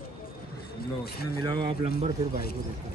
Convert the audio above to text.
लो उसमें मिलाओ आप नंबर, फिर भाई को देखो।